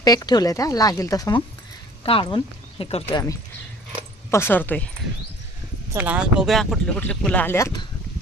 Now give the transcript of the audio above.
Peck ठेवल्या त्या, लागेल तसं मग काढून हे करतोय आम्ही, पसरतोय. चला, आज बघूया कुठले कुठले फुलं आल्यात.